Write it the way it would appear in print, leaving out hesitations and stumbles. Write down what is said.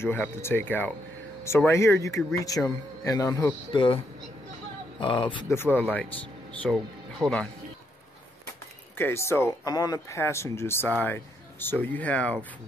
You'll have to take out. So right here you can reach them and unhook the floodlights. So hold on. Okay, so I'm on the passenger side. So you have